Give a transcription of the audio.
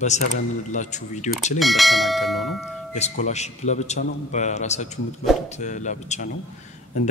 በሰራንላችሁ ቪዲዮዎች ላይ እንደተናገርነው ነው። የ scholarship ለብቻ ነው፣ በራሳችሁ የምትመጡት ለብቻ ነው።